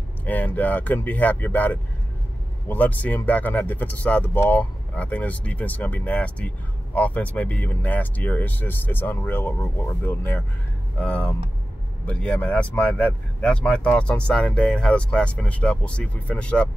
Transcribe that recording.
And couldn't be happier about it. We'd love to see him back on that defensive side of the ball. I think this defense is going to be nasty. Offense may be even nastier. It's unreal what we're building there. But yeah, man, that's my thoughts on signing day and how this class finished up. We'll see if we finish up.